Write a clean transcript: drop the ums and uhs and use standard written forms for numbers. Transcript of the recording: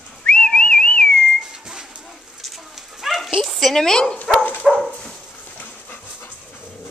Hey, Cinnamon.